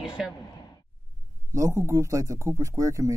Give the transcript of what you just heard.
Assembly. Local groups like the Cooper Square Committee.